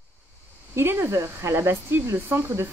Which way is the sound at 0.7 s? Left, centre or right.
Right.